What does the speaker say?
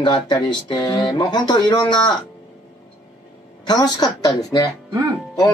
があったりして、もう本当いろんな楽しかったですね。うん。音